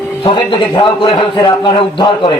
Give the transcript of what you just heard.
সফেদ দেখে ঘেরাও করে ফেলছে, আপনারা উদ্ধার করেন।